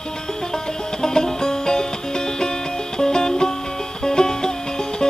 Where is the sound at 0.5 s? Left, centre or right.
Left.